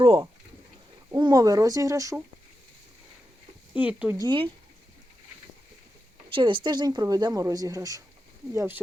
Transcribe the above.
Про умови розіграшу. І тоді через тиждень проведемо розіграш. Я все.